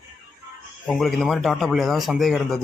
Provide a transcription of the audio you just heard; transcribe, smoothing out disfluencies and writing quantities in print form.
உங்களுக்கு இந்த மாதிரி டாட்டா புல் ஏதாவது சந்தேகம் இருந்தது.